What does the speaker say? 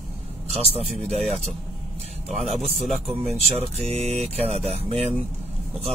خاصة في بداياته. طبعا أبث لكم من شرق كندا، من مقاطعة.